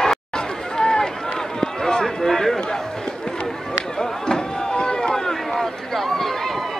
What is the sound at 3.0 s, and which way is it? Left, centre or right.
Run, left.